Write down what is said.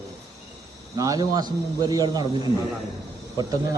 4 മാസം മുമ്പ് വരെ ഇയാൾ നടന്നിട്ടുണ്ട്. പെട്ടെന്ന്.